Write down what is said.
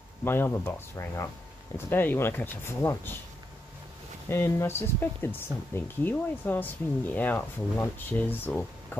My other boss rang up and said, hey, you want to catch up for lunch? And I suspected something. He always asks me out for lunches or